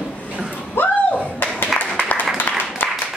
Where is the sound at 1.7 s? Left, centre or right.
Centre.